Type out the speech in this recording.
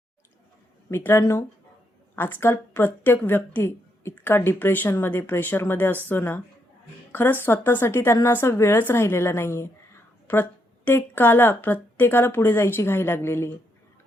मित्रांनो, आजकाल प्रत्येक व्यक्ती इतका डिप्रेशनमध्ये, प्रेशरमध्ये असतो ना, खरंच स्वतःसाठी त्यांना असा वेळच राहिलेला नाही आहे. प्रत्येकाला पुढे जायची घाई लागलेली आहे.